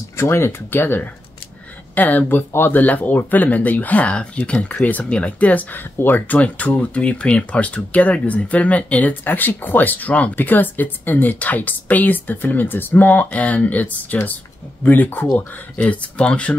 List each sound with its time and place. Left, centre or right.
0.2 s speech: left
15.9 s speech: centre